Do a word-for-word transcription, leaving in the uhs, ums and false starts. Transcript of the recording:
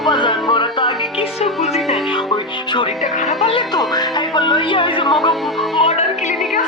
বাজান, মোরা তো আগে কিছু বুঝি নাই। ওই শরীরটা খারাপ হলে তো এরপর লইয়া ওই যে মগ মডার্ন ক্লিনিকে।